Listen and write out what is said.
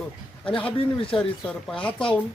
आणि हा बिनविषारी सर्प आहे. हा चावून.